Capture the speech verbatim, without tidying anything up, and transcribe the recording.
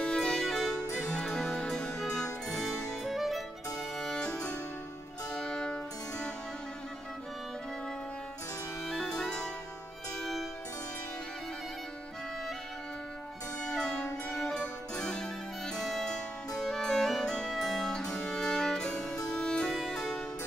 (no speech)